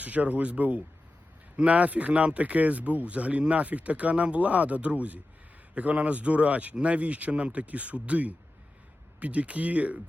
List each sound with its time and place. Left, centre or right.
0.0 s speech: right